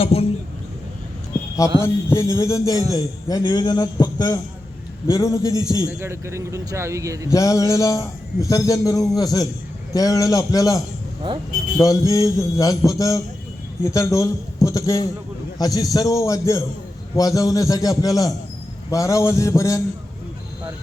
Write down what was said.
आपण जे निवेदन द्यायचं आहे, या निवेदनात फक्त मिरवणुकी दिवशी गडकरींकडून चावी घे. ज्या वेळेला विसर्जन मिरवणूक असेल त्यावेळेला आपल्याला डॉल्बी, झांज पथक, इतर ढोल पथके अशी सर्व वाद्य वाजवण्यासाठी आपल्याला 12 वाजेपर्यंत.